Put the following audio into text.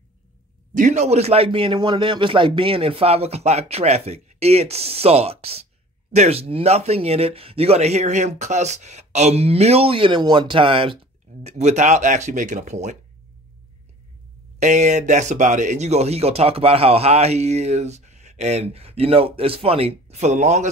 Do you know what it's like being in one of them? It's like being in 5 o'clock traffic. It sucks. There's nothing in it. You're going to hear him cuss a million and one times without actually making a point. And that's about it. And he gonna talk about how high he is. And, you know, it's funny. For the longest